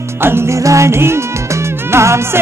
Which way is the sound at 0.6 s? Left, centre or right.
Right.